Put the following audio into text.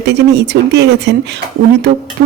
যিনি ইঁচড় দিয়ে গেছেন উনি তো।